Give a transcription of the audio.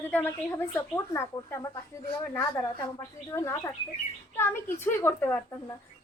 যদি আমাকে এইভাবে সাপোর্ট না করতে, আমার পাশে যদি এভাবে না দাঁড়াতে, আমার পাশে যদি এভাবে না থাকতে, তো আমি কিছুই করতে পারতাম না।